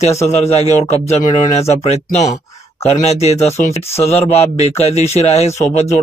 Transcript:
त्या सदर जागेवर कब्जा मिळवण्याचा प्रयत्न करण्यात येत असून सदर बाब बेकायदेशीर आहे. सोबत.